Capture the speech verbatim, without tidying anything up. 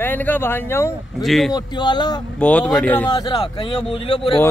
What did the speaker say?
मैं इनका भांजा हूँ जी। मोटी वाला। बहुत बढ़िया जी। कहीं बूझ लो पूरे। बहुत।